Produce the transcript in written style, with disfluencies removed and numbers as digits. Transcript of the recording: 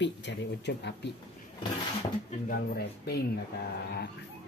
Jadi Ucup api. Tinggal wrapping kakak.